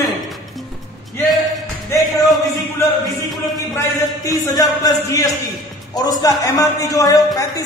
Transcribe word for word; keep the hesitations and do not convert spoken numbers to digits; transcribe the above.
ये देख रहे हो विजी कूलर, विजी कूलर की प्राइस है तीस हजार plus G S T और उसका M R P जो है वो पैंतीस।